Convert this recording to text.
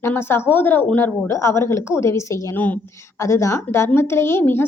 நம்ம சகோதர உணர்வோடு அவர்களுக்கு உதவி செய்யணும். அதுதான் தர்மத்திலேயே மிக.